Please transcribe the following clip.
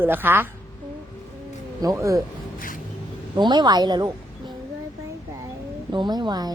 เหรอคะ หนูอึ หนูไม่ไหวเหรอลูก หนูไม่ไหว